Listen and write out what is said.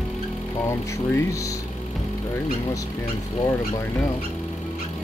Palm trees. Okay, we must be in Florida by now.